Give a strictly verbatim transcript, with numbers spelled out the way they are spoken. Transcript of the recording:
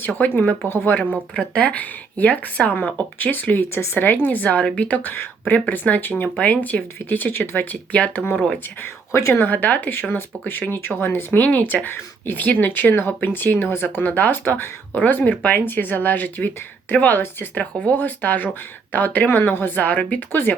Сьогодні ми поговоримо про те, як саме обчислюється середній заробіток при призначенні пенсії в дві тисячі двадцять п'ятому році. Хочу нагадати, що в нас поки що нічого не змінюється, і згідно чинного пенсійного законодавства розмір пенсії залежить від тривалості страхового стажу та отриманого заробітку, з